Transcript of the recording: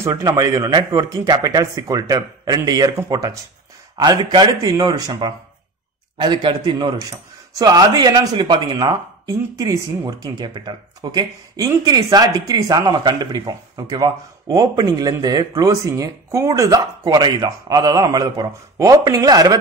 சொல்லிட்டு நம்ம எழுதிடணும். Net working capital equal to 2 இயருக்கும் போட்டாச்சு. அதுக்கு அடுத்து இன்னொரு விஷயம்ப்பா, அதுக்கு அடுத்து இன்னொரு விஷயம். ஸோ அது என்னன்னு சொல்லி பார்த்தீங்கன்னா increase in working capital. Okay, இன்க்ரீஸா டிக்ரீஸா நம்ம கண்டுபிடிப்போம். ஓகேவா? ஓப்பனிங்ல இருந்து க்ளோசிங் கூடுதா குறையுதா அதை தான் நம்ம எழுத போறோம். ஓப்பனிங்ல